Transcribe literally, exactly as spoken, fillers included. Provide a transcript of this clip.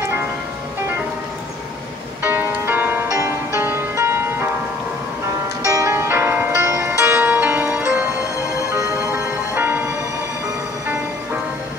(no speech)